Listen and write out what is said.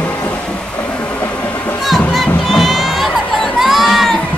Go, Black Cats!